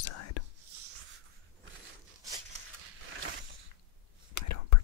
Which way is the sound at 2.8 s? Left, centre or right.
Right.